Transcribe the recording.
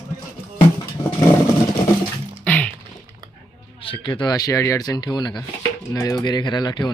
शक्यतो अशी अडीअडचण ठेवू नका, नळे वगैरे घराला ठेवू.